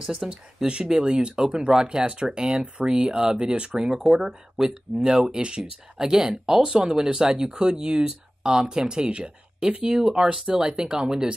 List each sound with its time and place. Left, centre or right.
0.0 s speech: centre
3.9 s speech: centre